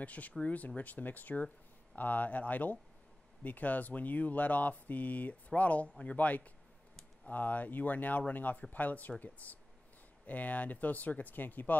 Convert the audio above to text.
Mixture screws enrich the mixture at idle, because when you let off the throttle on your bike, you are now running off your pilot circuits. And if those circuits can't keep up,